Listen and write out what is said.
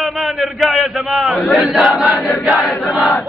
ما نرجع يا زمان، قل للزمان ارجع يا زمان.